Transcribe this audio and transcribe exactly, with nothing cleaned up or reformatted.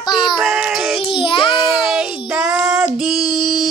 Happy birthday, Daddy!